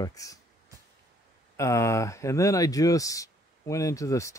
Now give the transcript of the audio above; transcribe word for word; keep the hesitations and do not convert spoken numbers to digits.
Uh, and then I just went into this